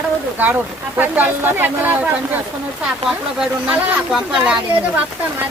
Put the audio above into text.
గడవదు. పొద్దుల్లా పని చేసుకుని వచ్చి ఆ కొంపలో పడి ఉన్నాను, ఆ కొంప లాడింది. వస్తాను.